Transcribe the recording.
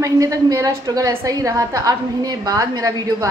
महीने तक मेरा स्ट्रगल ऐसा ही रहा था। 8 महीने बाद मेरा वीडियो।